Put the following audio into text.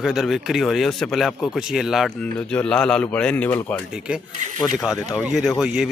इधर बिक्री हो रही है, उससे पहले आपको कुछ ये लाल जो लाल आलू पड़े हैं निवल क्वालिटी के वो दिखा देता हूँ। ये देखो, ये।